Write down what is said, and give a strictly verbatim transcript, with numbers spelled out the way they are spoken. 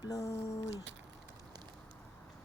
เลย